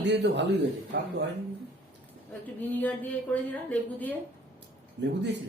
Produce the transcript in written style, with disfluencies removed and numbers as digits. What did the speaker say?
দিয়ে তো ভালোই হয়েছে, খারাপ তো হয়নি। একটু ভিনিগার দিয়ে করে দিলাম, লেবু দিয়ে। লেবু দিয়েছিলে?